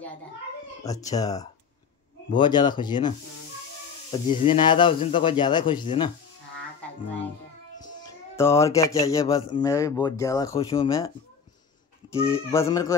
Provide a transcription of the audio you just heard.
अच्छा, बहुत ज़्यादा खुशी है ना। और जिस दिन आया था उस दिन तो कोई ज़्यादा खुश थे ना। हाँ, कल तो आए थे। तो और क्या चाहिए, बस मैं भी बहुत ज़्यादा खुश हूँ मैं कि बस मेरे को।